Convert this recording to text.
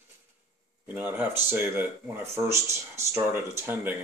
You know, I'd have to say that when I first started attending,